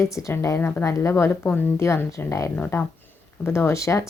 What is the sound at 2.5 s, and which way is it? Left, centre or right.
Speech, left.